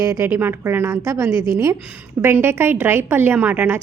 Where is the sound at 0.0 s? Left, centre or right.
Right.